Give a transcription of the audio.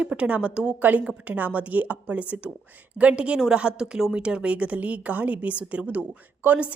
ಪಟ್ಟಣ ಮತ್ತು ಕಳಿಂಗಪಟ್ಟಣ ಮಧ್ಯೆ ಅಪ್ಪಳಿಸಿತು. ಗಂಟೆಗೆ 110 ಕಿಲೋಮೀಟರ್ ವೇಗದಲ್ಲಿ ಗಾಳಿ ಬೀಸುತ್ತಿರುವುದು.